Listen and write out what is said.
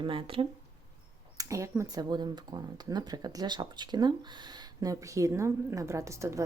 Як ми це будемо виконувати? Наприклад, для шапочки нам необхідно набрати 120.